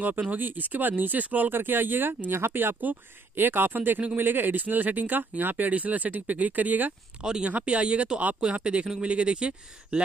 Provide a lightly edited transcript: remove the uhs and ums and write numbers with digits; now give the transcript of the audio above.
Open होगी। इसके बाद नीचे स्क्रॉल करके आइएगा, यहाँ पे आपको एक ऑप्शन देखने को मिलेगा एडिशनल सेटिंग का। यहाँ पे एडिशनल सेटिंग पे क्लिक करिएगा और यहाँ पे आइएगा तो आपको यहाँ पे देखने को मिलेगा, देखिए।